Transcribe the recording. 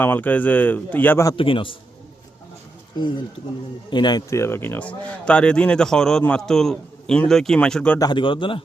মালামাল যে ইয়াবা হাত্তু কিনস? ইনাইত্তু ইয়াবা কিনস। তার এদিন এতে হরদ মাতুল ইন লই কি মাইনষর ঘরত ডাহাতি গরদ্দে না?